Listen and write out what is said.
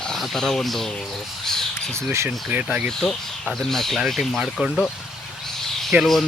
ಆ ಥರ ಒಂದು ಸಿಚುವೇಶನ್ ಕ್ರಿಯೇಟ್ ಆಗಿತ್ತು. ಅದನ್ನು ಕ್ಲಾರಿಟಿ ಮಾಡಿಕೊಂಡು ಕೆಲವೊಂದು.